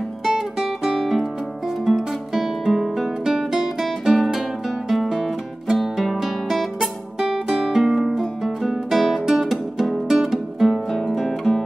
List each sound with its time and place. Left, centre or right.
0.2 s music: centre
1.9 s guitar: centre
5.7 s music: centre
7.2 s music: centre
9.2 s music: centre